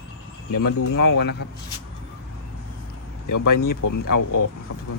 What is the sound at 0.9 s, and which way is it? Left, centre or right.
Speech, left.